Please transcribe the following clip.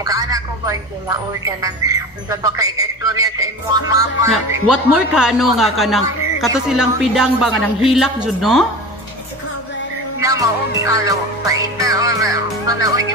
Kaana ko ba sila or kanang unsa ba kay istorya sa imong mama. Na, what more ka ano nga kanang kato silang pidang ba nga nang hilak jud, no? Na mao alaw paita or panaw.